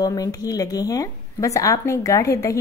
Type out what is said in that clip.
Minute ही लगे हैं। बस आपने गाढ़े दही।